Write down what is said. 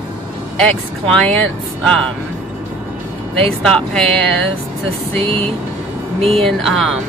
Ex-clients, they stopped past to see me and